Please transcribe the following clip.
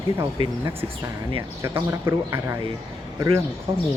ที่เราเป็นนักศึกษาเนี่ยจะต้องรับรู้อะไรเรื่องข้อมูล